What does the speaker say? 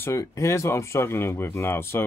So here's what I'm struggling with now. So